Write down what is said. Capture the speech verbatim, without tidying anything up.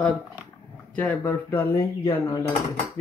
आप चाहे बर्फ़ डालें या ना डालें।